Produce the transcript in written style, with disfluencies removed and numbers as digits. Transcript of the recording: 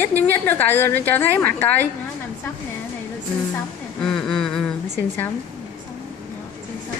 Nhúc nhích nó coi, cho thấy mặt coi. Nó nằm sấp nè, này là xương sống nè. Ừ, nó xương sống. Xương sống.